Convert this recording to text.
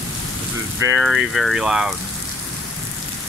This is very, very loud.